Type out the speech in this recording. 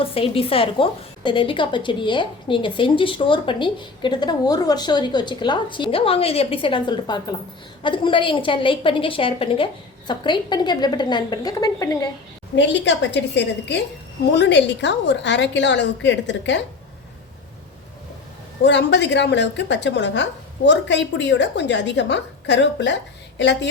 ஒரு சைட் டிஷ்ஷாக இருக்கும். இந்த நெல்லிக்காய் பச்சடியை நீங்கள் செஞ்சு ஸ்டோர் பண்ணி கிட்டத்தட்ட ஒரு வருஷம் வரைக்கும் வச்சுக்கலாம். வாங்க இது எப்படி செய்யலாம்னு சொல்லிட்டு பார்க்கலாம். அதுக்கு முன்னாடி எங்கள் சேனல் லைக் பண்ணுங்கள், ஷேர் பண்ணுங்கள், சப்ஸ்கிரைப் பண்ணுங்கள், bell button on பண்ணுங்கள், கமெண்ட் பண்ணுங்கள். நெல்லிக்காய் பச்சடி செய்கிறதுக்கு முழு நெல்லிக்காய் ஒரு அரை கிலோ அளவுக்கு எடுத்திருக்கேன். ஒரு 50 கிராம் அளவுக்கு பச்சை மிளகா, ஒரு கைப்பிடியோட கொஞ்சம் அதிகமாக கருவேப்பிலை, எல்லாத்தையும்.